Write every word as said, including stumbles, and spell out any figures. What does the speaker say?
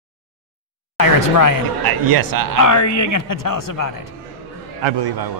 Pirates, Brian? Uh, yes. I, I, Are you going to tell us about it? I believe I will.